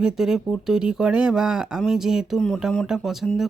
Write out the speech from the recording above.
ভেতরে পুর তৈরি করে, বা আমি যেহেতু মোটা মোটা পছন্দ।